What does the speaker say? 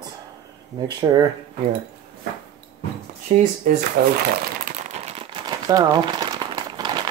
Make sure your cheese is okay. So,